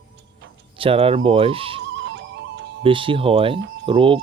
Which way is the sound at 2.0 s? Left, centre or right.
Right.